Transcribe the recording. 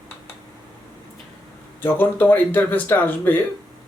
যখন তোমার ইন্টারফেসটা আসবে।